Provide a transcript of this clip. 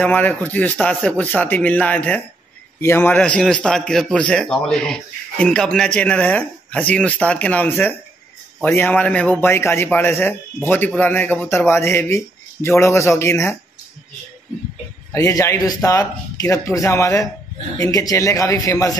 हमारे कुर्सी उस्ताद से कुछ साथी मिलना आए थे। ये हमारे हसीन उस्ताद किरतपुर से, इनका अपना चैनल है हसीन उस्ताद के नाम से। और ये हमारे महबूब भाई काजीपाड़े से, बहुत ही पुराने कबूतरबाज है, भी जोड़ों का शौकीन है। और ये जाहिद उस्ताद किरतपुर से हमारे, इनके चेले काफ़ी फेमस।